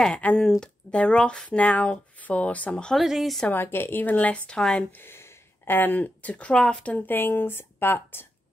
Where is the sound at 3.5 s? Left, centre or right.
Left; by 4.8 s centre.